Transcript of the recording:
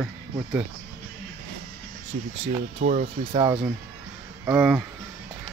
With the, see if you can see the Toro 3000.